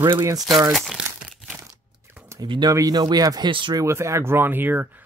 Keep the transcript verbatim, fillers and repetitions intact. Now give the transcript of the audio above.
Brilliant Stars. If you know me, you know we have history with Aggron here.